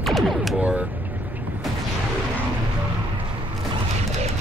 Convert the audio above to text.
Core.